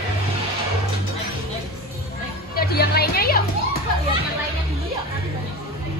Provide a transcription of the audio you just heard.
Jadi yang lainnya yuk. Lihat yang lainnya dulu yuk. Nanti banyak.